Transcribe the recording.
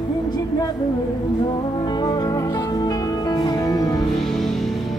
And you never will know.